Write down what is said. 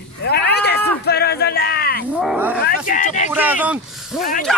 Jaj, de szuper az a lány! Feszíts a pórázon!